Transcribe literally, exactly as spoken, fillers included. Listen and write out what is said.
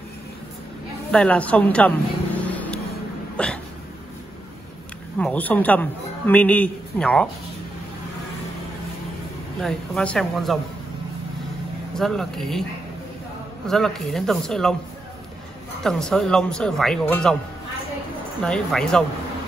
Đây là sông trầm, mẫu sông trầm mini nhỏ. Đây các bác xem con rồng rất là kỹ, rất là kỹ đến từng sợi lông, từng sợi lông sợi váy của con rồng. Đấy, váy rồng.